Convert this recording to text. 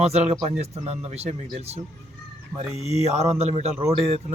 సంవత్సరాలుగా పనిచేస్తున్న విషయం మీకు తెలుసు. మరి ఈ 600 మీటర్ల రోడ్ ఏదైతే